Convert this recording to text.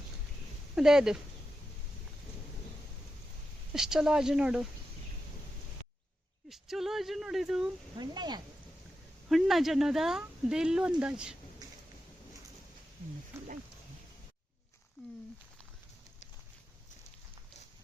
ಅದೇ ಅದು ಎಷ್ಟು ಚಲೋ ಅಜ್ಜ ನೋಡು, ಎಷ್ಟು ಚಲೋ ಅಜ್ಜ ನೋಡಿದು. ಹಣ್ಣ ಜನದ ಅದೆಲ್ಲೊಂದು ಅಜ್ಜ.